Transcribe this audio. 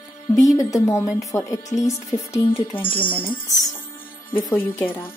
Be with the moment for at least 15 to 20 minutes before you get up.